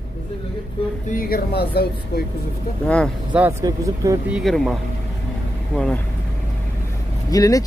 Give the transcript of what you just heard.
Uzunligi 420 заводской kuzovda. Ha, заводской kuzov 420. Mana. Yili nechi?